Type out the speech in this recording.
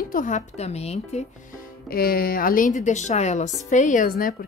Muito rapidamente, além de deixar elas feias, né? Porque